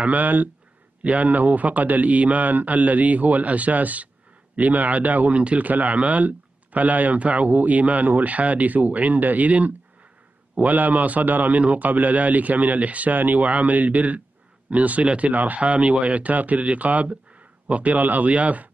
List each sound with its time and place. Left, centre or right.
0.0 s a man's voice: right